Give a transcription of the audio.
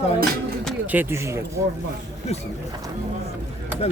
Şey düşecek. Düşsün.